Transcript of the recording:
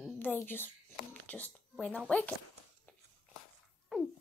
They just were not working.